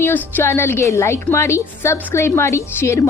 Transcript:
News ಚಾನೆಲ್ಗೆ like ಮಾಡಿ, subscribe ಮಾಡಿ, ಶೇರ್.